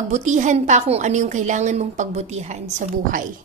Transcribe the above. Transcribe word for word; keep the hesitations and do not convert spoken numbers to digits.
Pagbutihan pa kung ano yung kailangan mong pagbutihan sa buhay.